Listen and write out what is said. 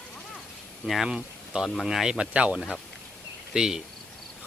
ยามตอนมาไงมาเจ้านะครับ ตี้